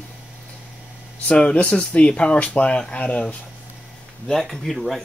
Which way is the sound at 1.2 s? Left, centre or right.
Left.